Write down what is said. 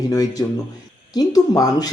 অভিনয়ের জন্য। কিন্তু মানুষের।